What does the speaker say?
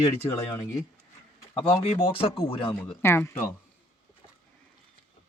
അടിച്ച് കളയുകയാണെങ്കിൽ അപ്പൊ നമുക്ക് ഈ ബോക്സ് ഒക്കെ ഊരാം നമുക്ക് കേട്ടോ.